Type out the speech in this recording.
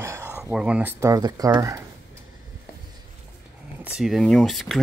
We're gonna start the car. Let's see the new screen.